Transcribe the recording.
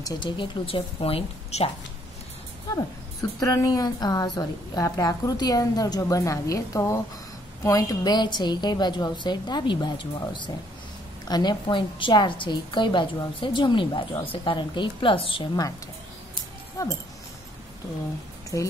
છે, જે કેટલું છે? 0.4, બરાબર. સૂત્રની, સોરી, આપણે આકૃતિ અંદર જો બનાવીએ તો 0.2 છે એ કઈ બાજુ આવશે? ડાબી બાજુ આવશે. અને 0.4 છે એ કઈ બાજુ આવશે? જમણી બાજુ આવશે, કારણ કે એ પ્લસ છે માટે, બરાબર. તો જોઈ.